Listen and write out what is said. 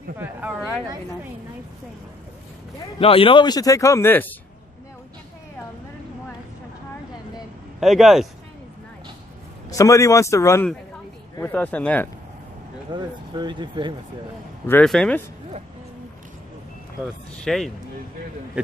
But all right, nice train, nice train. No, you know what? We should take home this. No, we can pay a little more extra charge and then. Hey guys. Train is nice. Somebody wants to run with us in that. That is very famous, yeah. Very famous? Yeah. But shame.